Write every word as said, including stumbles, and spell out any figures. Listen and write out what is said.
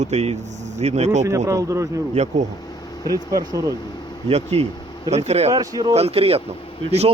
Бути і згідно якого пункту? Порушення Правил дорожнього руху. Якого? тридцять першого розділу. Який? тридцять перший розділ. Конкретно. Що?